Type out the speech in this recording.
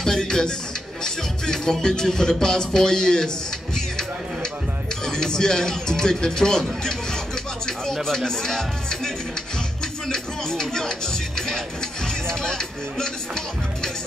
Competitors. He's competing for the past 4 years, and he's here to take the throne. I've never done it.